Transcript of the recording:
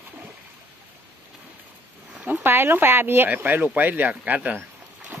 ลงไป ลงไปอาบอีก ไป ไปลูกไป เรียกกัดอ่ะ